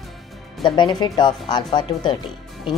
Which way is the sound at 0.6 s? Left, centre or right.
Centre.